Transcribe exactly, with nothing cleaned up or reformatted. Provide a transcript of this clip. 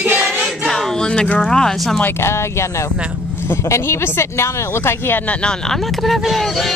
Towel in the garage. I'm like, uh, yeah, no. No. And he was sitting down and it looked like he had nothing on. I'm not coming over there.